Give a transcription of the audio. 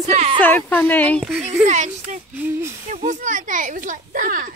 So funny. And it was there, and she said, it wasn't like that, it was like that.